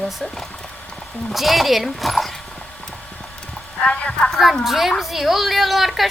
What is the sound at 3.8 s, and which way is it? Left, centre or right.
Speech, centre.